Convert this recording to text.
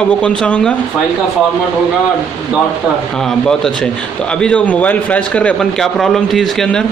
वो कौन सा होगा? फाइल का फॉर्मेट होगा डॉट। हाँ, बहुत अच्छे। तो अभी जो मोबाइल फ्लैश कर रहे हैं अपन, क्या प्रॉब्लम थी इसके अंदर?